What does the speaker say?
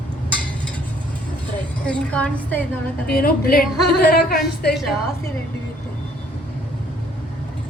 ಹೆಂಗ್ ಕಾಣಿಸ್ತಾ ಇದೆ ನೋಡಕ್ಕೆ. ಏನೋ ಬ್ಲಡ್ ತರ ಕಾಣಿಸ್ತಾ ಇದೆ. ಜಾಸ್ತಿ ರೆಡ್ ಐತೆ.